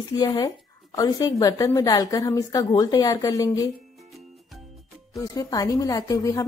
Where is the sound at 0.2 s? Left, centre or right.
Centre.